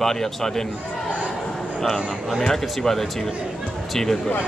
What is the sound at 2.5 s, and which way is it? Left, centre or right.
Speech, centre.